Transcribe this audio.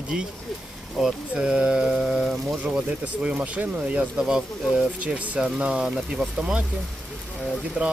Водій. От, можу водити свою машину. Я здавав, вчився на напівавтоматі відразу.